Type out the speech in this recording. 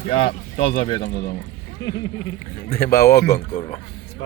Ja to zabieram do domu. Chyba ogon, kurwa.